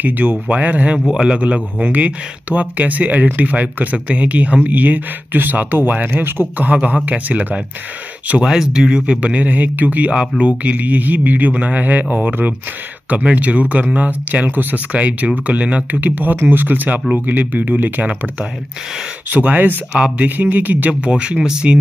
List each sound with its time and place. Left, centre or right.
0.0 s speech: right
1.1 s speech: centre
8.5 s speech: centre; by 18.1 s right
19.3 s speech: right
21.1 s speech: centre